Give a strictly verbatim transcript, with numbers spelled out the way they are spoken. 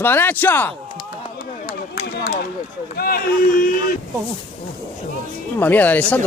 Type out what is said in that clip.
Smanaccia! Mamma mia, Alessandro.